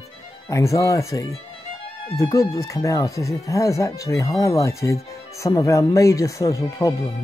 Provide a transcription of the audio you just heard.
anxiety. The good that's come out is it has actually highlighted some of our major social problems.